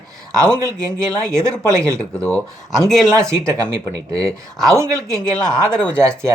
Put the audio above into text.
அவங்களுக்கு எங்கெல்லாம் எதிர்ப்பலைகள் இருக்குதோ அங்கெல்லாம் சீட்டை கம்மி பண்ணிவிட்டு, அவங்களுக்கு எங்கெல்லாம் ஆதரவு ஜாஸ்தியாக.